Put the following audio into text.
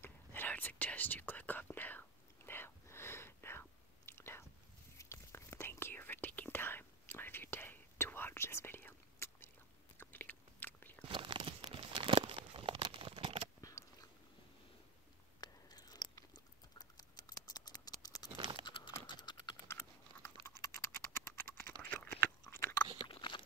Then I would suggest you click up now, now, now, now. Thank you for taking time out of your day to watch this video.